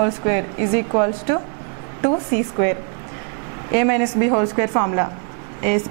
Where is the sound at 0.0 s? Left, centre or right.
Centre.